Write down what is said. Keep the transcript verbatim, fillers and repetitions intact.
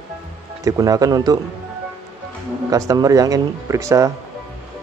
Digunakan untuk customer yang ingin periksa.